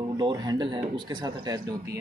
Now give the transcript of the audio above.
Door handle है उसके साथ अटैच्ड होती है।